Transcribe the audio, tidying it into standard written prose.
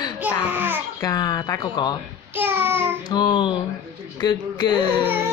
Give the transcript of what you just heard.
大哥哥。哦，哥哥。